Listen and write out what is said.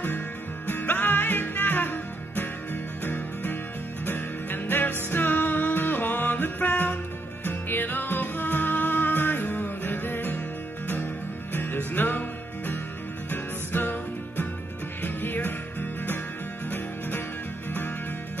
Right now. And there's snow on the ground in Ohio today. There's no snow here.